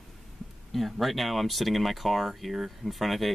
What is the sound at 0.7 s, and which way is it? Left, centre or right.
Speech, centre.